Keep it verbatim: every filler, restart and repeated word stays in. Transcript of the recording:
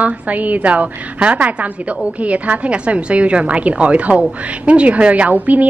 所以就係咯，但係暫時都 OK 嘅。睇下聽日需唔需要再買件外套。跟住去到右邊呢。